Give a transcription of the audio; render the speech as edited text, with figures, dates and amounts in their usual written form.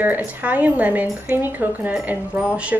Italian lemon, creamy coconut, and raw sugar.